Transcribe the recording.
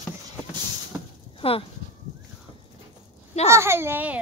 Huh. No. Oh, hello.